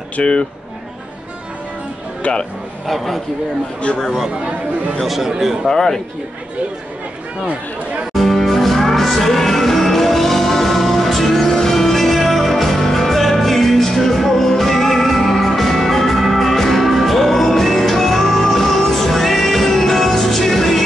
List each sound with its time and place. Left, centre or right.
0.2 s speech: left
2.2 s speech: left
2.9 s a man's voice: centre
5.0 s a man's voice: centre
5.7 s speech: centre
8.1 s music: centre